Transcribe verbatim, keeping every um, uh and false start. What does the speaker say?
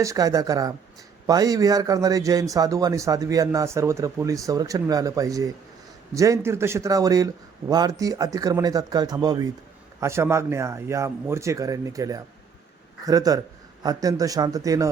कायदा करा. पायी विहार करणारे जैन साधू आणि साध्वी यांना सर्वत्र पोलीस संरक्षण मिळालं पाहिजे. जैन तीर्थक्षेत्रावरील वाढती अतिक्रमणे तत्काळ थांबवावीत, अशा मागण्या या मोर्चेकऱ्यांनी केल्या. खरं तर अत्यंत शांततेनं.